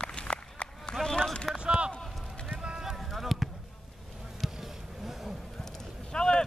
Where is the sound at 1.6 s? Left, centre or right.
Right.